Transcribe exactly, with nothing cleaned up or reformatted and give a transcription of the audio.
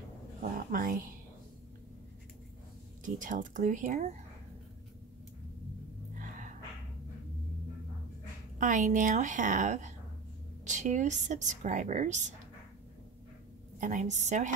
Pull out my detailed glue here. I now have two subscribers, and I'm so happy.